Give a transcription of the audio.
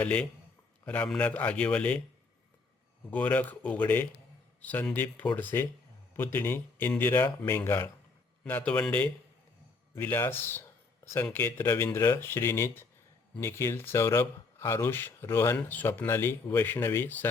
रामनाथ आगेवले, गोरख उघडे, संदीप फोडसे, पुतणी इंदिरा मेंगाळ. नातवंडे विलास, संकेत, रवींद्र, श्रीनीत, निखिल, सौरभ, आरुष, रोहन, स्वप्नाली, वैष्णवी.